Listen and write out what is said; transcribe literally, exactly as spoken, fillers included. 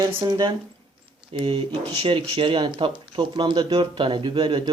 İçerisinden e, ikişer ikişer, yani toplamda dört tane dübel ve